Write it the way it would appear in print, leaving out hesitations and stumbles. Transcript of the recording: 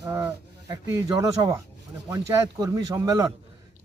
একটি জনসভা, মানে পঞ্চায়েত কর্মী সম্মেলন।